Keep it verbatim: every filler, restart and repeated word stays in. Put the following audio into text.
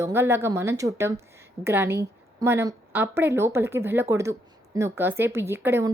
దొంగల్లాగా మనం చూడటం. గ్రానీ, మనం అప్పుడే లోపలికి వెళ్ళకూడదు. నువ్వు కాసేపు ఇక్కడే ఉండు.